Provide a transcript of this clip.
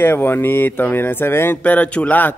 Qué bonito, miren, se ven pero chuladas.